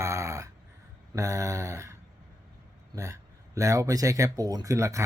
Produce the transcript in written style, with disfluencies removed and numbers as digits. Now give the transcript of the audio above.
า นะ แล้วไม่ใช่แค่ปูนขึ้นราคา